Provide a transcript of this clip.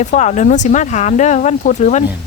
พ้อเดี๋ยวหนูสิมาถามเด้อ วันพุธหรือวัน แม่น